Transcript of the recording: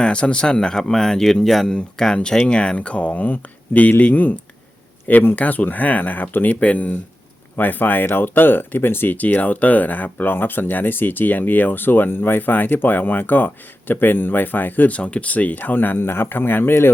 สั้นๆนะครับ มายืนยันการใช้งานของ D-Link M905 นะครับ ตัวนี้เป็น Wi-Fi router ที่เป็น 4G router นะครับ รองรับสัญญาณได้ 4G อย่างเดียว ส่วน Wi-Fi ที่ปล่อยออกมาก็จะเป็น Wi-Fi คลื่น 2.4 เท่านั้นนะครับทำงานไม่ได้เร็ว